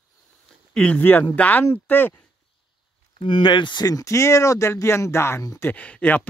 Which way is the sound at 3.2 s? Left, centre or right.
Left.